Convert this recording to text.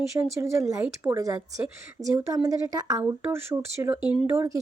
ছিল যে লাইট পড়ে যাচ্ছে, যেহেতু আমাদের এটা আউটডোর শ্যুট ছিল, ইনডোর।